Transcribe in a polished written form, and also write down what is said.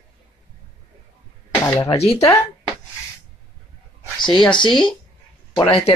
Vale, rayita. Sí, así. Por este.